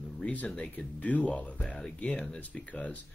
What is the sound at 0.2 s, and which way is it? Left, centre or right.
Speech, left.